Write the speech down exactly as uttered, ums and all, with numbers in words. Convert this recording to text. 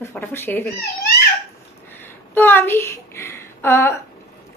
ফটাফট সেরে ফেলি। তো আমি।